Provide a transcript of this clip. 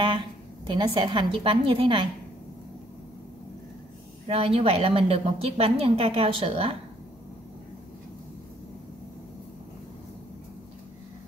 Thì nó sẽ thành chiếc bánh như thế này. Rồi như vậy là mình được một chiếc bánh nhân ca cao sữa.